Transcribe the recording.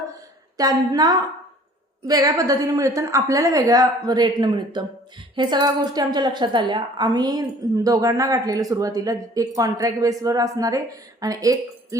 त्यांना वेगळ्या पद्धतीने मिळतं आणि आपल्याला वेगळ्या रेटनं मिळतं. हे सगळ्या गोष्टी आमच्या लक्षात आल्या. आम्ही दोघांना गाठलेलं सुरुवातीला, एक कॉन्ट्रॅक्ट बेसवर असणारे आणि एक.